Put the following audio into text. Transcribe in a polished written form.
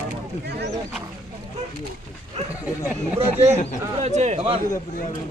Come on.